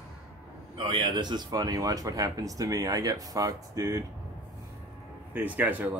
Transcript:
Oh yeah, this is funny. Watch what happens to me. I get fucked, dude. These guys are